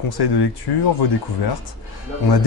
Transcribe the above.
Conseils de lecture, vos découvertes. On a